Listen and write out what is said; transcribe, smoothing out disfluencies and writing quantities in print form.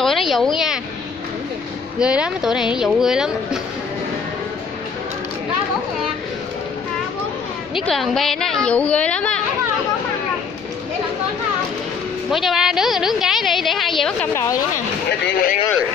Tụi nó dụ nha. Ghê lắm, tụi này nó dụ ghê lắm. 3-4 ngàn. Nhất là thằng Ben á, dụ ghê lắm á. Mua cho ba đứa cái đi để hai về bắt công đòi nữa nè.